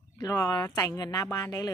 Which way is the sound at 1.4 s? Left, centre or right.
Left.